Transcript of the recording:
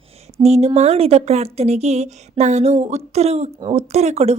ನೀನು ಮಾಡಿದ ಪ್ರಾರ್ಥನೆಗೆ ನಾನು ಉತ್ತರ ಕೊಡುವ.